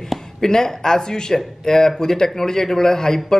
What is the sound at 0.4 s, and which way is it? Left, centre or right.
A man's voice, centre.